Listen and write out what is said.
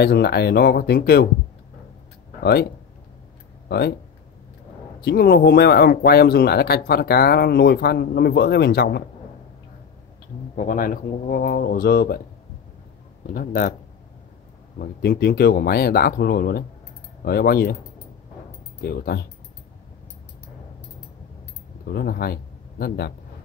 Dừng lại nó có tiếng kêu. Đấy. Đấy. Chính hôm em quay em dừng lại nó cạch phát cá nó nôi phát nó mới vỡ cái bên trong ấy. Còn con này nó không có độ dơ vậy. Rất đẹp. Mà cái tiếng kêu của máy đã thôi rồi luôn đấy. Đấy bao nhiêu đấy. Kiểu tay. Kiểu rất là hay, rất đẹp.